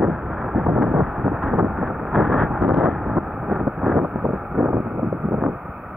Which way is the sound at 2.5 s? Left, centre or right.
Centre.